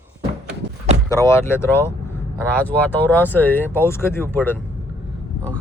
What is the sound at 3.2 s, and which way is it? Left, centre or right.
Speech, centre.